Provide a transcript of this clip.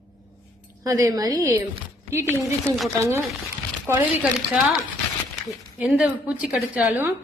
அதே மாதிரி TT injection போட்டாங்க. குளவி கடிச்சா, எந்த பூச்சி கடிச்சாலும்.